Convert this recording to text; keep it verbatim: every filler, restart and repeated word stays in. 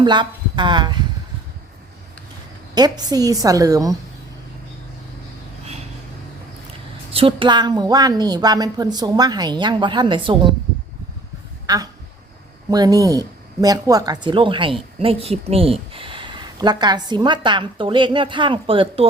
ำหรับอ่า เอฟ ซี เสลิม ชุดลางมือว่านนี่ว่าแมันเพิ่นส่งมาให้ยังบ่ทันได้ส่ง อ่ะ มือนี่แม่ครัวกะสิลงให้ในคลิปนี้ และกะสิมาตามตัวเลขแนวทางเปิดตัว